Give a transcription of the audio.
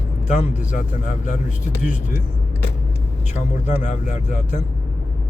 Damdı zaten evlerin üstü düzdü. Çamurdan evler zaten.